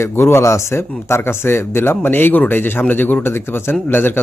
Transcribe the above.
গরুওয়ালা আছে তার কাছে দিলাম। মানে এই গরুটা, এই যে সামনে যে গরুটা দেখতে পাচ্ছেন, লেজের কাছে।